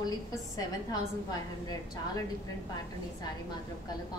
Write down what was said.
Only for 7,500. చాలా different pattern ఈ శారీ మాత్రం. కలర్.